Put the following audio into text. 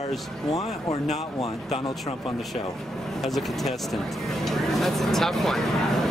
Want or not want Donald Trump on the show as a contestant? That's a tough one.